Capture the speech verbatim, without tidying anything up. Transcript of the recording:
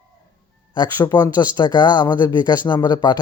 একশো পঞ্চাশ টাকা আমাদের বিকাশ নাম্বারে পাঠায়।